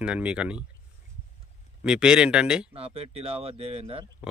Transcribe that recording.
మీకని మీ పేరేంటండి? నా పేరు టిలావా దేవేందర్.